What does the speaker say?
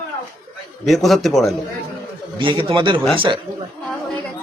বিয়ে কোথাতে পড়ালো? বিয়ে কি তোমাদের হয়েছে? হয়ে গেছে।